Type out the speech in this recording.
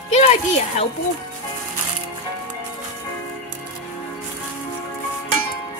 Good idea, Helper.